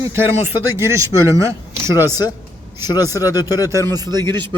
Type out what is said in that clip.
Termostada giriş bölümü şurası. Şurası radyatöre termostada giriş bölümü.